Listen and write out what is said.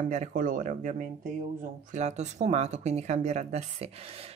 Cambiare colore, ovviamente io uso un filato sfumato, quindi cambierà da sé.